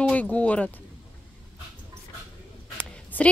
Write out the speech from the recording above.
Город.